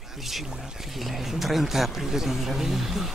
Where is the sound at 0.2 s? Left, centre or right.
Centre.